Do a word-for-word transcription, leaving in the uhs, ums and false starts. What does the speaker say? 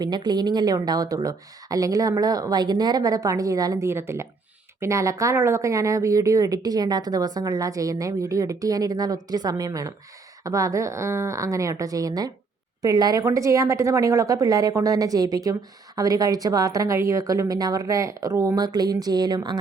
പിന്നെ ക്ലീനിങ് അല്ലേ ഉണ്ടാവത്തുള്ളൂ. അല്ലെങ്കിൽ നമ്മൾ വൈകുന്നേരം വരെ പണി ചെയ്താലും തീരത്തില്ല. പിന്നെ അലക്കാനുള്ളതൊക്കെ ഞാൻ വീഡിയോ എഡിറ്റ് ചെയ്യേണ്ടാത്ത ദിവസങ്ങളിലാണ് ചെയ്യുന്നത്. വീഡിയോ എഡിറ്റ് ചെയ്യാനിരുന്നാൽ ഒത്തിരി സമയം വേണം. അപ്പോൾ അത് അങ്ങനെ കേട്ടോ ചെയ്യുന്നത്. പിള്ളേരെ കൊണ്ട് ചെയ്യാൻ പറ്റുന്ന പണികളൊക്കെ പിള്ളേരെ കൊണ്ട് തന്നെ ചെയ്യിപ്പിക്കും. അവർ കഴിച്ച പാത്രം കഴുകി വെക്കലും പിന്നെ അവരുടെ റൂം ക്ലീൻ ചെയ്യലും. അങ്ങനെ.